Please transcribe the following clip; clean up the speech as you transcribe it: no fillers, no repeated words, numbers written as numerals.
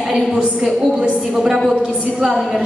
Оренбургской области в обработке Светланы.